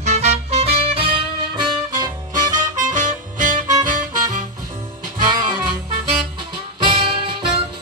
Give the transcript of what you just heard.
(no speech)